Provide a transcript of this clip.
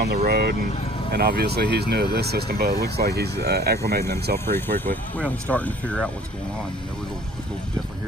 On the road, and obviously he's new to this system, but it looks like he's acclimating himself pretty quickly. Well, he's starting to figure out what's going on. You know, we're a little different here.